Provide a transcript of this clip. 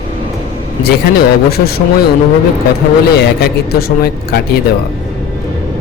যেখানে অবসর সময় অনুভবে কথা বলে একাকিত্ব সময় কাটিয়ে দেওয়া।